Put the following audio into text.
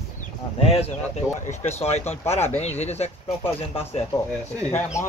Anésio, né? Tem esse pessoal aí estão de parabéns, eles é que estão fazendo dar certo, ó. É, sim. Já é maior.